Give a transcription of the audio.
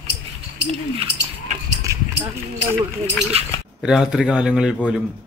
രാത്രികാലങ്ങളിൽ പോലും.